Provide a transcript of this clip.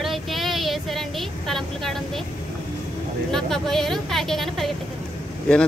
అయితే వేసారండి, తలంపుల కాడ ఉంది, నక్కపోయారు, కాకే కానీ పరిగెట్టేశారు. ఏనా?